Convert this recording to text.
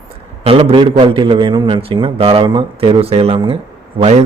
நல்ல பிரீடு குவாலிட்டியில் வேணும்னு நினச்சிங்கன்னா தாராளமாக தேர்வு செய்யலாமுங்க. வயது.